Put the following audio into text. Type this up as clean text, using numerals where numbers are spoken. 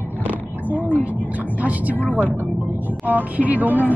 어이, 참, 다시 집으로 갈 뻔했네. 아, 길이 너무.